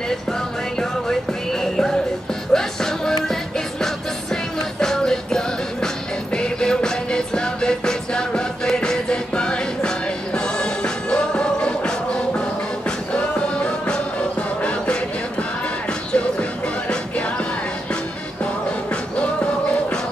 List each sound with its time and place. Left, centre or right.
0.7 s music: centre
13.1 s music: centre
16.1 s music: centre